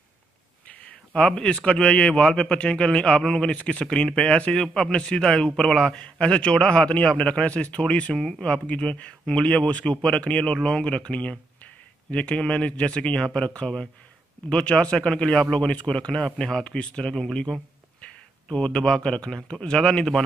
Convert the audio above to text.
अब इसका जो है ये वॉलपेपर चेंज कर लें। आप लोगों ने इसकी स्क्रीन पे ऐसे अपने सीधा ऊपर वाला ऐसे चौड़ा हाथ नहीं आपने रखना है, ऐसे थोड़ी सी आपकी जो है उंगली है वो उसके ऊपर रखनी है और लॉन्ग रखनी है। देखेंगे मैंने जैसे कि यहाँ पर रखा हुआ है। 2-4 सेकंड के लिए आप लोगों ने इसको रखना है अपने हाथ को इस तरह की उंगली को तो दबा कर रखना है, तो ज़्यादा नहीं दबाना।